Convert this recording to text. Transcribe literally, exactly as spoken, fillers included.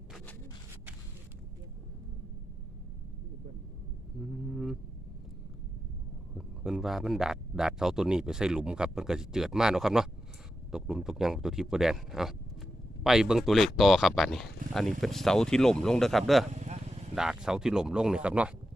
อืม เพิ่นว่ามันดาดดาดเสาตัวนี้ไปใส่หลุมครับมันก็สิเจิดมาเนาะครับเนาะ ตกหลุมตกหยังตัวทิพย์แดนเอา ไปเบิ่งตัวเลขต่อครับบัดนี้ อันนี้เป็นเสาที่ล่มลงเด้อครับเด้อ ดาดเสาที่ล่มลงนี่ครับเนาะ